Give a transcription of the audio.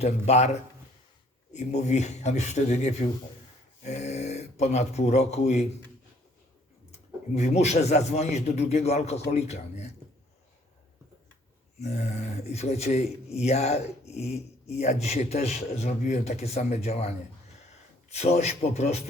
Ten bar i mówi, on już wtedy nie pił ponad pół roku i mówi, muszę zadzwonić do drugiego alkoholika, nie? I słuchajcie, ja dzisiaj też zrobiłem takie same działanie. Coś po prostu.